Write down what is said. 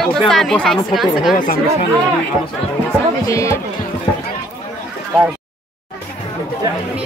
Boss ano photo roho.